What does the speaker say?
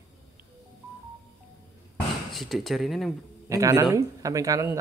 Sidik jarine ning Yang kanan nih, samping kanan.